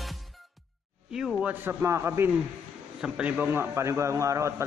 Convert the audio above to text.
Yo, what's up mga kabin? Sa panibagong araw at